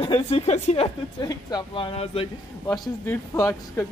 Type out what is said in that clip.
It's because he had the tank top on. I was like, watch this dude flex because